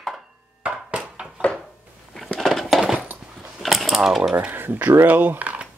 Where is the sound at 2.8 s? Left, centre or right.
Centre.